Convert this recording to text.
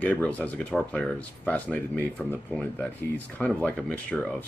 Gabriels as a guitar player has fascinated me from the point that he's kind of like a mixture of